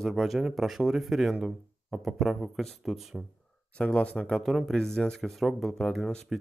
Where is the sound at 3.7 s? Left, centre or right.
Left.